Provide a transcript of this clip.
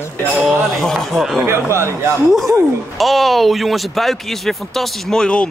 Oh. Heb je ook Bali? Ja. Oh jongens, het buikje is weer fantastisch mooi rond.